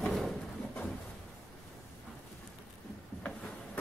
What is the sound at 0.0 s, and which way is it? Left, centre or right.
Pigeon, centre.